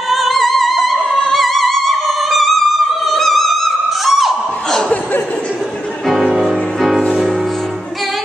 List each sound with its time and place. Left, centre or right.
0.1 s opera: centre
1.3 s music: centre
4.6 s a sound: centre
6.2 s music: centre